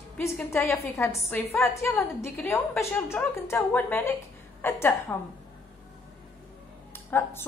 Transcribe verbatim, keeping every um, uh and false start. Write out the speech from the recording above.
Puisque نتايا فيك هاد الصفات، يلا نديك ليهم باش يرجعوك انت هو الملك تاعهم.